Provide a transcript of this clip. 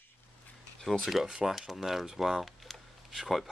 So we've also got a flash on there as well, which is quite